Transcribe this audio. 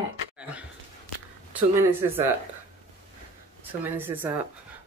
2 minutes is up. 2 minutes is up.